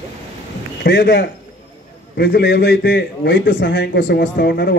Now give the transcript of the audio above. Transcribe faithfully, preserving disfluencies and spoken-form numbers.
పేద ప్రజలు ఏవైతే వైద్య సహాయం కోసం వస్తూ ఉన్నారో.